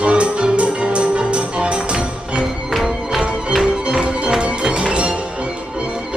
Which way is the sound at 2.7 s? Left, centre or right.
Centre.